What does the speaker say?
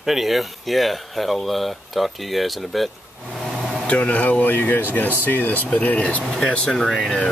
Anywho, yeah, I'll talk to you guys in a bit. Don't know how well you guys are going to see this, but it is pissing rain out.